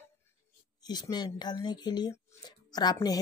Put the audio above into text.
इसमें डालने के लिए। और आपने।